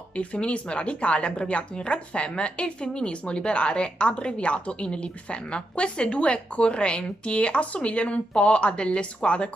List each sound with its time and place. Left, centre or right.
0.1 s a woman's voice: left